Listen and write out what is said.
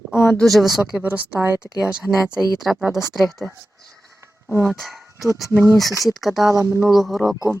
О, дуже високий виростає, такий аж гнеться, її треба, правда, стригти. От. Тут мені сусідка дала минулого року.